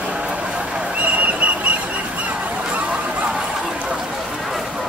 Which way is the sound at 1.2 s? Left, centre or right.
Right.